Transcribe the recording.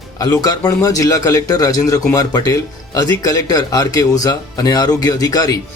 આ લોકાર્પણમાં જિલ્લા કલેક્ટર રાજેન્દ્રકુમાર પટેલ, અધિક કલેક્ટર RK Oza અને આરોગ્ય અધિકારી.